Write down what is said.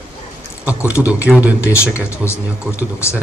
Akkor tudunk jó döntéseket hozni, akkor tudunk.